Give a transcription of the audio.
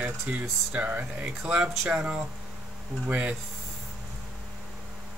To start a collab channel with.